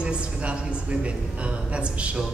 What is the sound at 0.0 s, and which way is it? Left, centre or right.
A man's voice, right.